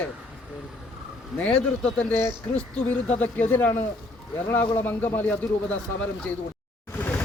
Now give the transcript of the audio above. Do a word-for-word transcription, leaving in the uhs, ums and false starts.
നേതൃത്വത്തിന്റെ ക്രിസ്തു വിരുദ്ധതയ്ക്കെതിരാണ് എറണാകുളം അങ്കമാലി അതിരൂപത സമരം ചെയ്തുകൊണ്ട്.